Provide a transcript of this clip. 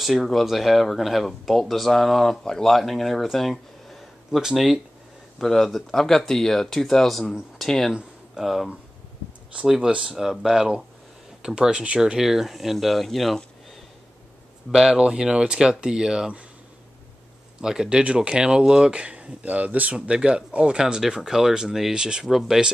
Receiver gloves they have are going to have a bolt design on them, like lightning and everything. Looks neat. But I've got the 2010 sleeveless Battle compression shirt here, and you know, Battle, you know, it's got the like a digital camo look. This one, they've got all kinds of different colors in these, just real basic.